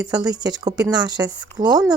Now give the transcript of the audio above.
Це листячко під наше скло.